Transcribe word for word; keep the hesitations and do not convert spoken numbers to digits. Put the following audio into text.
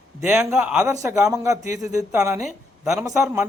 ధ్యేయంగా ఆదర్శ గ్రామంగా తీర్చిదిద్దుతానని ధర్మసాగర్ మండల.